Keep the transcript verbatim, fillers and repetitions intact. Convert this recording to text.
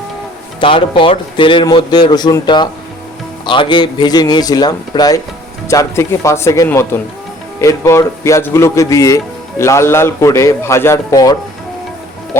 তারপর তেলের মধ্যে রসুনটা আগে ভেজে নিয়েছিলাম প্রায় চার থেকে পাঁচ সেকেন্ড মতন। এরপর পেঁয়াজগুলোকে দিয়ে লাল লাল করে ভাজার পর।